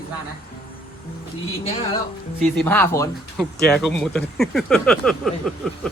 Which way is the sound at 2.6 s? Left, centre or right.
Centre.